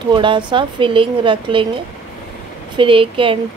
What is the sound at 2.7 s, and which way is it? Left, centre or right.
Speech, centre.